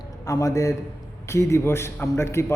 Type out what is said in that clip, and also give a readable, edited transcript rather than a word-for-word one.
আমাদের কী দিবস, আমরা কি।